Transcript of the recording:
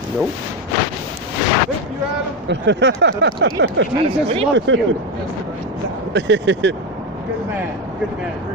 Nope. Thank you, Adam. Jesus loves you. Good man. Good man.